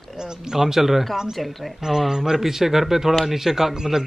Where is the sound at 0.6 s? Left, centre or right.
Centre.